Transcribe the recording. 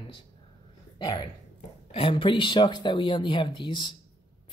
Aaron. I'm pretty shocked that we only have these.